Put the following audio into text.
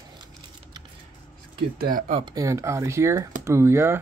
Let's get that up and out of here. Booyah.